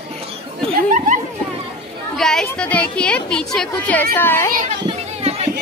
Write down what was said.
Guys तो देखिए पीछे कुछ ऐसा है।